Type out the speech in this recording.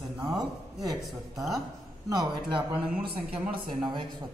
9 x વત્તા 9, એટલે આપણને મૂળ સંખ્યા મળશે 9 એક્સ.